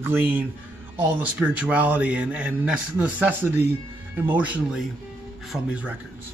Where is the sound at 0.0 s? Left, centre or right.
Centre.